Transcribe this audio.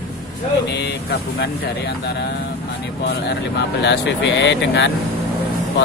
Ini gabungan dari antara manifold R15 VVA dengan